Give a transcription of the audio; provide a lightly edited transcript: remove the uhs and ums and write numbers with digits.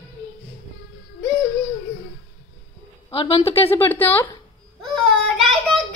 और मंत्र कैसे पढ़ते हैं? और?